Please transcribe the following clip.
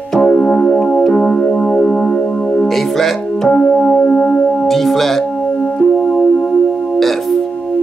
A flat, D flat, F.